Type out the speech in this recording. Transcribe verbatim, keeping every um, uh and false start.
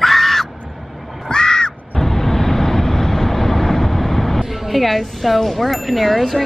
Hey guys, so we're at Panera's right